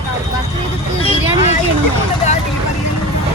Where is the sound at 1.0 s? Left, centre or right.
Centre.